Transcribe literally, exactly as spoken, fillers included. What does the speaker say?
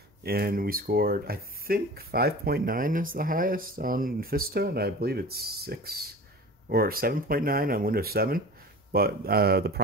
And we scored, I think five point nine is the highest on Vista, and I believe it's six or seven point nine on Windows seven. But uh, the